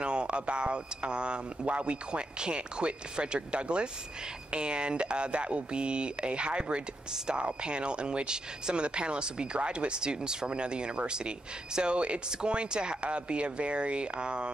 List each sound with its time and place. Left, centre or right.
0.0 s speech: right